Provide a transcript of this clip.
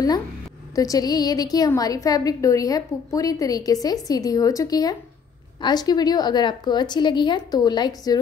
तो चलिए ये देखिए हमारी फैब्रिक डोरी है पूरी तरीके से सीधी हो चुकी है। आज की वीडियो अगर आपको अच्छी लगी है तो लाइक ज़रूर।